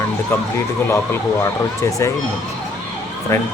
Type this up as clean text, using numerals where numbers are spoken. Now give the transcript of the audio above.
And కంప్లీట్గా లోపలికి water వచ్చేసాయి. ఫ్రంట్.